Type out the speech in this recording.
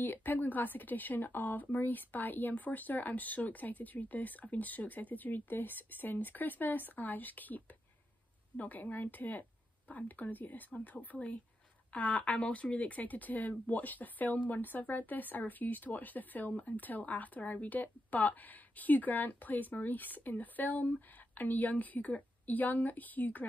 The Penguin Classic edition of Maurice by E.M. Forster. I'm so excited to read this. I've been so excited to read this since Christmas and I just keep not getting around to it, but I'm going to do it this month hopefully. I'm also really excited to watch the film once I've read this. I refuse to watch the film until after I read it, but Hugh Grant plays Maurice in the film, and young Hugh Grant.